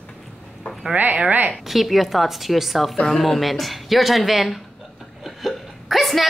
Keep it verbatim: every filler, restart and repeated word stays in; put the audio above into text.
All right, all right. Keep your thoughts to yourself for a moment. Your turn, Vin. Chris.